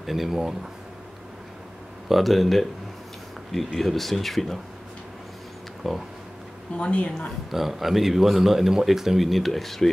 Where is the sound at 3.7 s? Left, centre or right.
Centre.